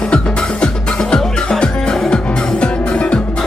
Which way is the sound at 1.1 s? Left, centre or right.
Centre.